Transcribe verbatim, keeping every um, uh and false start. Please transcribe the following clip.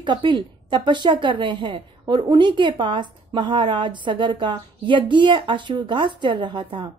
कपिल तपस्या कर रहे हैं और उन्हीं के पास महाराज सगर का यज्ञीय अश्व घास चर रहा था।